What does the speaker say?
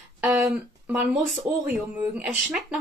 Man muss Oreo mögen. Es schmeckt nach